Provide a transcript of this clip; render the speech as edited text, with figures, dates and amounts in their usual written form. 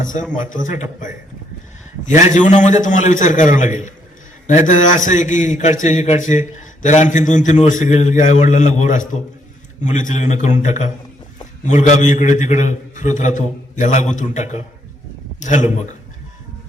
महत्वाचा टप्पा आहे. या जीवनामध्ये तुम्हाला विचार करावा लागेल, नाहीतर असं आहे की इकडचे इकडचे जर आणखीन 2-3 वर्ष गेले की आईवडिलांना घोर असतो, मुलीचं लग्न करून टाका, मुलगा बी इकडे तिकडं फिरत राहतो, याला गुंतून टाका, झालं मग.